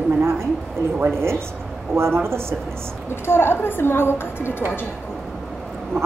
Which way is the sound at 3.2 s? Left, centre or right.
Left.